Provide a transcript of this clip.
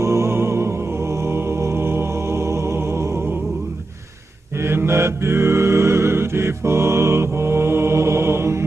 In that beautiful home.